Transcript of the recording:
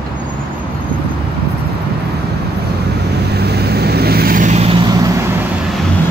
(no speech)